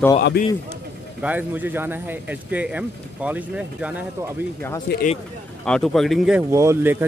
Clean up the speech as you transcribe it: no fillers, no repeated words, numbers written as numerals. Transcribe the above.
तो अभी गाइस मुझे जाना है HKM college में जाना है, तो अभी यहाँ से एक ऑटो पकड़ेंगे, वो लेकर।